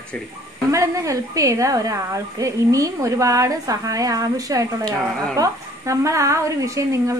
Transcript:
ശരി. നമ്മളിന്ന് ഹെൽപ്പ് ചെയ്ത ഒരാൾക്ക് ഇനിയും ഒരുപാട് സഹായം ആവശ്യമായിട്ടുള്ള ഒരാളാണ്. അപ്പോൾ നമ്മൾ ആ ഒരു വിഷയം നിങ്ങൾ